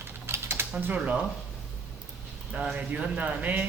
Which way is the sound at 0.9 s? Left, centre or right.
Right.